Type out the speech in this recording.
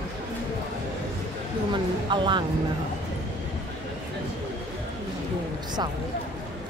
คือมันอลังนะคะ ดูเสา